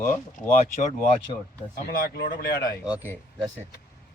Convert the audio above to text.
Watch out, watch out. தமிழாக்களோட விளையாடாய். Okay, that's it.